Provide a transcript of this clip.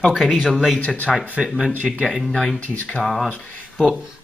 Okay, these are later type fitments you'd get in 90s cars, but